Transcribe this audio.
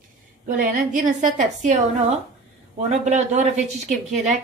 Golêne dînin ser tepsiye ono. Ono bila dore vê çîçkê bikêlek.